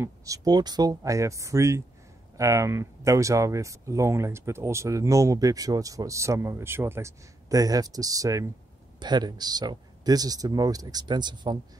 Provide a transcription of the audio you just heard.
Sportful, I have three. Those are with long legs, but also the normal bib shorts for summer with short legs. They have the same padding. So this is the most expensive one.